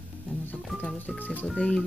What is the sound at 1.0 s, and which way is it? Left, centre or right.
Speech, left.